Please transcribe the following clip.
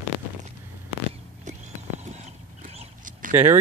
Okay, here we